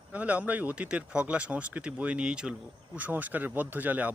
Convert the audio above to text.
তাহলে আমরা এই অতীতের ফগলা সংস্কৃতি বয়ে নিয়েই চলবো, কুসংস্কারের বদ্ধ জালে।